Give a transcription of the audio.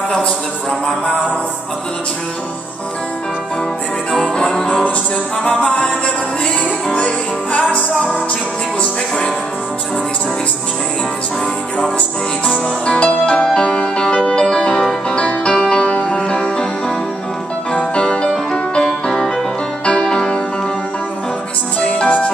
Felt slip from my mouth, a little truth. Maybe no one noticed it on my mind heavenly way. I saw two people snickering, said there needs to be some changes made. Get off the stage, son. There ought to be some changes.